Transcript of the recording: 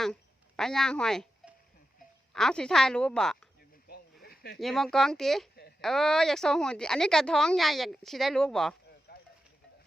ไปย่างห้อย เอาสิถ่ายรูปบ่ ยืนมองกล้องติ เออ อยากโชว์หุ่นติ อันนี้กะท้องใหญ่ อยากสิได้ลูกบ่